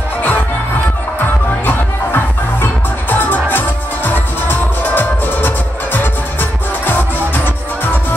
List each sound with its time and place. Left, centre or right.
1.7 s music: left